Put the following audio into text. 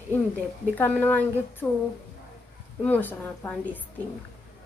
In depth because I don't want to get too emotional upon this thing.